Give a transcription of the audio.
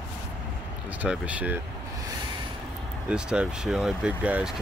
This type of shit. This type of shit only big guys can.